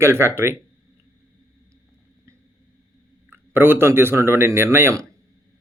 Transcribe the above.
Factory ప్రభుత్వం తీసుకున్నటువంటి నిర్ణయం.